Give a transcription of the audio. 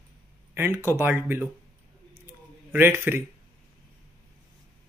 And cobalt blue. Rate free.